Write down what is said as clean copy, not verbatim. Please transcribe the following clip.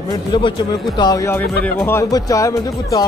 मैंने सोचा बच्चे में कुत्ता आ गया आगे मेरे, वहाँ बच्चा आया, मैंने कुत्ता।